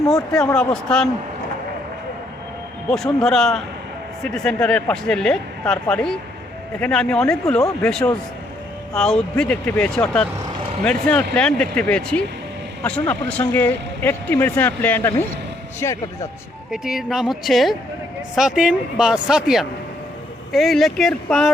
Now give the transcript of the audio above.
মুহূর্তে আমার অবস্থান বসুন্ধরা সিটি সেন্টারের পাশে যে লেক তার পারেই। এখানে আমি অনেকগুলো ভেষজ উদ্ভিদ দেখতে পেয়েছি, অর্থাৎ মেডিসিনাল প্ল্যান্ট দেখতে পেয়েছি। আসুন আপনাদের সঙ্গে একটি মেডিসিনাল প্ল্যান্ট আমি শেয়ার করতে যাচ্ছি। এটির নাম হচ্ছে সাতিম বা সাতিয়ান। এই লেকের পাড়।